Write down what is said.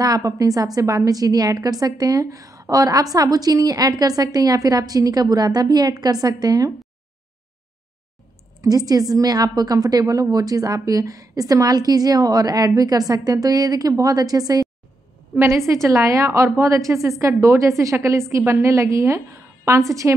आप अपने हिसाब से बाद में चीनी ऐड कर सकते हैं और आप साबुत चीनी ऐड कर सकते हैं या फिर आप चीनी का बुरादा भी ऐड कर सकते हैं। जिस चीज़ में आप कंफर्टेबल हो वो चीज़ आप इस्तेमाल कीजिए और ऐड भी कर सकते हैं। तो ये देखिए बहुत अच्छे से मैंने इसे चलाया और बहुत अच्छे से इसका डो जैसी शक्ल इसकी बनने लगी है। 5 से 6।